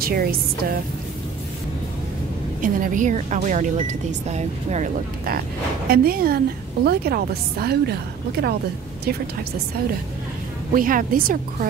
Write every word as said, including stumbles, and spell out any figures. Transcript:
Cherry stuff. And then over here, oh, we already looked at these though. We already looked at that. And then look at all the soda. Look at all the different types of soda. We have, these are